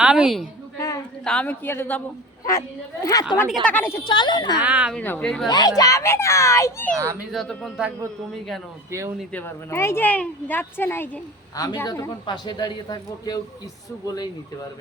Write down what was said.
আমি হ্যাঁ। তা আমি কি একটা যাবো? হ্যাঁ হ্যাঁ, তোমার দিকে তাকানো, চলো না। না, আমি যাবো না। এই যাবে না, এই যে। আমি যতক্ষণ থাকবো তুমি কেন, কেউ নিতে পারবে না। এই যে যাচ্ছে না, এই যে। আমি যতক্ষণ পাশে দাঁড়িয়ে থাকবো কেউ কিচ্ছু বলেই নিতে পারবে।